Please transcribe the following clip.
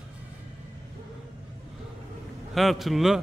Her türlü.